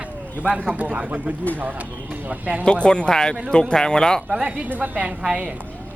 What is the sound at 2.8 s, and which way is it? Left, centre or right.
Speech, centre.